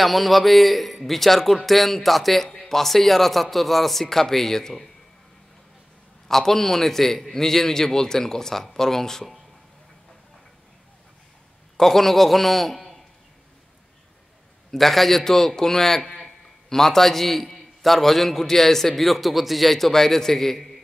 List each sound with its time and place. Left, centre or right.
0.0 s speech: centre
6.2 s a man's voice: centre
11.7 s a man's voice: centre
14.7 s a man's voice: centre